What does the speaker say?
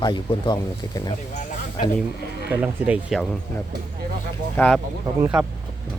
ไปอยู่พ้นทองนี่คือกันนะครับ อันนี้กำลังสิได้เขียวนะครับ ครับขอบคุณครับ